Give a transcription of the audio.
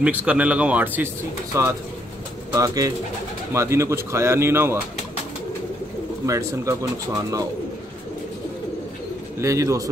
Mix करने लगा हूँ 8 cc साथ, ताकि मादी ने कुछ खाया नहीं ना हुआ, मेडिसिन का कोई नुकसान ना हो। ले जी दोस्तों।